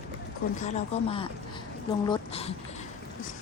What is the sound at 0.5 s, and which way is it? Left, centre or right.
Speech, centre.